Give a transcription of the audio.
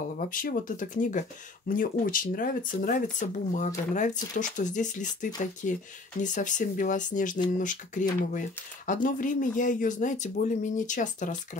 Вообще вот эта книга мне очень нравится. Нравится бумага, нравится то, что здесь листы такие не совсем белоснежные, немножко кремовые. Одно время я ее, знаете, более-менее часто раскрашивала.